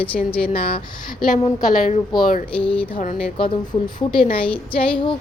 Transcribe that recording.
যে না, লেমন কালারের উপর এই ধরনের কদম ফুল ফুটে নাই। যাই হোক।